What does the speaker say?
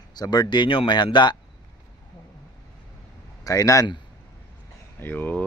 Sa birthday nyo, may handa. Kainan. Ayun.